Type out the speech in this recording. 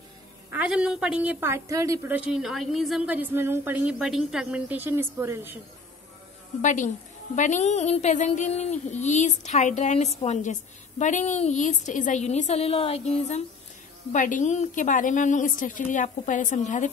आज हम लोग पढ़ेंगे part third reproduction in organism का, जिसमें हम लोग पढ़ेंगे budding, fragmentation, sporulation. Budding in present in yeast, hydra and sponges. Budding in yeast is a unicellular organism. Budding के बारे में हम लोग स्ट्रक्चरली आपको पहले समझा दें।